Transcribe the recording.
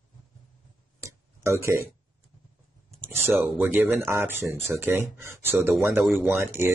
Okay, so we're given options, okay? So the one that we want